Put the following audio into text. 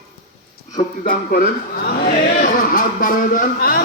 শক্তি দান করেন, সবার হাত বাড়ায় দেন।